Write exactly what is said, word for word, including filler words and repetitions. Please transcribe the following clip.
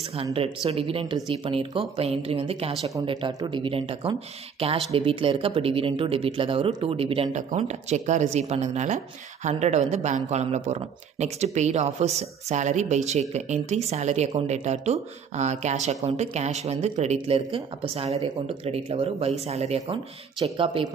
Hundred. So dividend receive பண்ணியிருக்கோம். இப்போ entry வந்து cash account debtor to dividend account. Cash டெபிட்டில் இருக்குது, அப்போ டிவிடெண்ட் டு டெபிட்டில் தான் வரும். To dividend account செக்காக receive பண்ணதுனால ஹண்ட்ரடை வந்து பேங்க் காலமில் போடுறோம். Next paid office salary by cheque. Entry salary account debtor to cash account. Cash வந்து கிரெடிட்டில் இருக்குது, அப்போ சேலரி அக்கௌண்ட்டு கிரெடிட்டில் வரும். By salary account செக்காக pay.